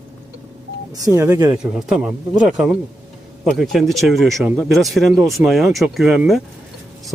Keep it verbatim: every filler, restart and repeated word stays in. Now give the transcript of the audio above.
Sinyale gerek yok. Tamam, bırakalım. Bakın kendi çeviriyor şu anda. Biraz frende olsun ayağın, çok güvenme.